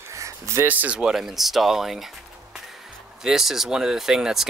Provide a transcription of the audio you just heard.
This is what I'm installing. This is one of the things that's